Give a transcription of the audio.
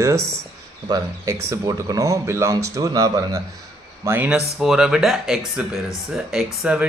பாருங்க, எக்ஸ் போட்டுக்கணும், belongs to, நான் பாருங்க, -4ஐ விட எக்ஸ் பெருசு, எக்ஸை விட.